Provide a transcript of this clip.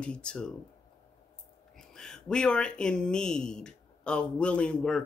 We are in need of willing workers.